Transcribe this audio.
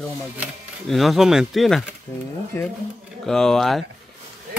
Y no son mentiras. Sí, es cierto. Cabal.